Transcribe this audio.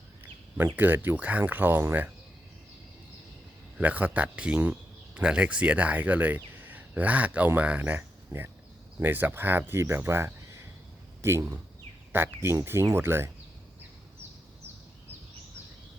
มันเกิดอยู่ข้างคลองนะ แล้วเขาตัดทิ้งนะเล็กเสียดายก็เลย ลากเอามานะเนี่ย ในสภาพที่แบบว่า กิ่ง ตัดกิ่งทิ้งหมดเลย